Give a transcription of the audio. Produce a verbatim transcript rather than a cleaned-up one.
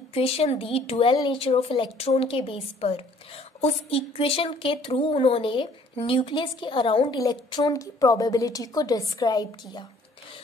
Equation the dual nature of electron के base पर। उस इक्वेशन के थ्रू उन्होंने न्यूक्लियस के अराउंड इलेक्ट्रॉन की प्रोबेबिलिटी को डिस्क्राइब किया।